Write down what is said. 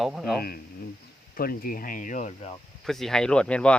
เอาเบิ่งเอา เพิ่นสิให้โลดดอก เพิ่นสิให้โลดแม่นบ่